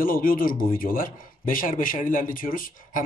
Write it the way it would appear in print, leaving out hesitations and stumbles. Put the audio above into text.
Oluyordur bu videolar. Beşer beşer ilerletiyoruz. Hem